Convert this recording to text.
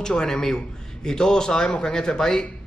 Muchos enemigos. Y todos sabemos que en este país